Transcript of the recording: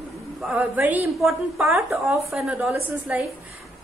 A very important part of an adolescent's life.